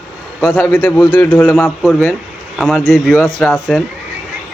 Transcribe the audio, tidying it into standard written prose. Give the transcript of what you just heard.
কথার ভিতরে ভুল ত্রুটি হলে মাফ করবেন আমার যে ভিউয়ার্সরা আছেন।